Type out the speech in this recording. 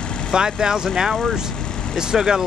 5,000 hours. It's still got a